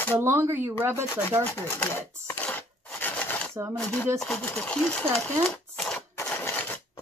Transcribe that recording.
The longer you rub it, the darker it gets. So I'm going to do this for just a few seconds.